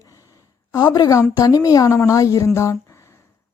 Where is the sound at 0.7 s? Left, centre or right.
Left.